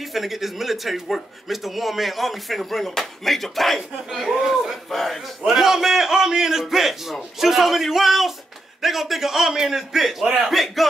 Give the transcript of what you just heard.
He finna get this military work. Mr. One Man Army finna bring him major pain. One Man Army in this bitch. Shoot so many rounds, they gonna think an army in this bitch. What up? Big gun.